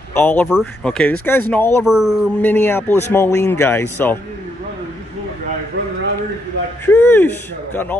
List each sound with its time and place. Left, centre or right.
0.1 s speech: centre
6.9 s speech: centre